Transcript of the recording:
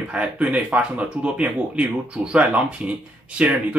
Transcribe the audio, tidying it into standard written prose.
排队内发生的诸多变故，例如主帅郎平卸任离队。